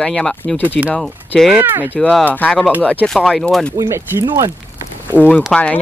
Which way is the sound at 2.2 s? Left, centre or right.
Left.